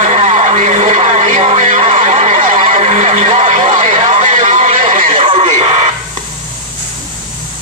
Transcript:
O Brasil.